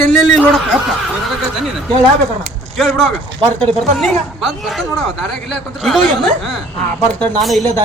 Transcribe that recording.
ಎಲ್ಲೆಲ್ಲಿ ನೋಡಪ್ಪ ಯಪ್ಪ. ನೀನು? ಕೇಳ ಬೇಕಾರ. ಕೇಳಿ ಬಿಡುವಾಗ. ಬರ್ತಡಿ, ಬರ್ತಾನ ನೀಗ. ಬಂದ್ ಬರ್ತಾನ ನೋಡವ, ದಾರ್ಯಾಗ ಇಲ್ಲೇ ಕುಂತ್ರ. ಈಗ ಹೋಗ್ಯಾನ? ಹಾ, ಬರ್ತಡೆ, ನಾನು ಇಲ್ಲೇ.